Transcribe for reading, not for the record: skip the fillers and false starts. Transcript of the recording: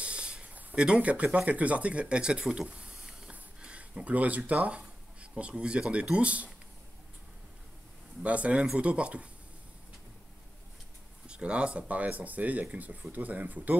Et donc, elle prépare quelques articles avec cette photo. Donc le résultat, je pense que vous y attendez tous, bah, c'est la même photo partout. Jusque-là, ça paraît sensé, il n'y a qu'une seule photo, c'est la même photo.